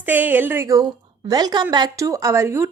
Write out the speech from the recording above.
ನಮಸ್ತೆ ಎಲ್ರಿಗೂ, welcome back to our.